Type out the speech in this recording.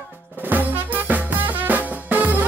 (no speech)